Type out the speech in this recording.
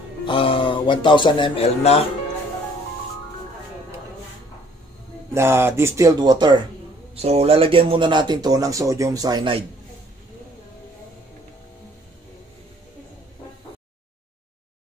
1,000 ml na distilled water. So lalagyan muna natin to ng sodium cyanide.